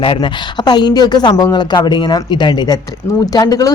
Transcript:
ഉണ്ടായിരുന്നത്. അപ്പോൾ അതിന്റെയൊക്കെ സംഭവങ്ങളൊക്കെ അവിടെ ഇങ്ങനെ ഇതാണ്ട്. ഇത് എത്ര നൂറ്റാണ്ടുകൾ.